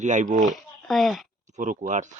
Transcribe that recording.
আইব। হয়। ফরকুয়ার।